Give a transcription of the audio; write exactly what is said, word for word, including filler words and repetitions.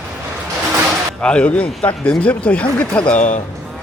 아, 여기는 딱 냄새부터 향긋하다.